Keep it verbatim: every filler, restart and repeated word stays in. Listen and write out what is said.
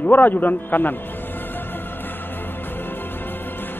யுவராஜுடன் Kannan.